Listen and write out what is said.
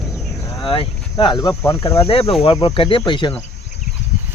હાય. હાલમાં ફોન કરવા દે, પેલો ઓવર બોલ કરી દે પૈસાનો.